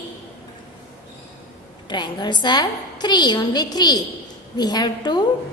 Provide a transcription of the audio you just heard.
Triangles are 3, only 3. We have to